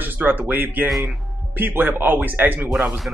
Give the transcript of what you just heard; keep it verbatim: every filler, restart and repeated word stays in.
Throughout the wave game, people have always asked me what I was gonna